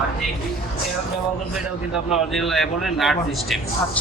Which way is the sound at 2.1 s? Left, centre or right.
Centre.